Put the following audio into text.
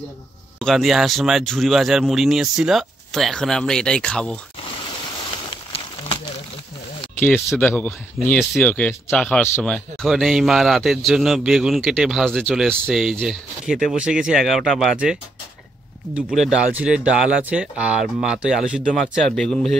দোকান দিয়ে আসার সময় ঝুড়ি বাজার মুড়ি নিয়ে এসেছিল, তো এখন আমরা এটাই খাবো। কে এসছে দেখো, নিয়ে এসছি ওকে চা খাওয়ার সময়। এখন এই মা রাতের জন্য বেগুন কেটে ভাজতে চলে এসছে। এই যে খেতে বসে গেছি, 11টা বাজে। দুপুরে ডাল ছিল, ডাল আছে, আর মা তো আলু সিদ্ধ মাখছে আর বেগুন ভেজে।